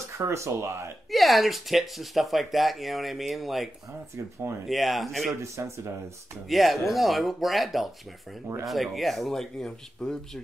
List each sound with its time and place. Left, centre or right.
0.2 s speech: right
1.1 s speech: centre
5.4 s speech: right
6.5 s speech: centre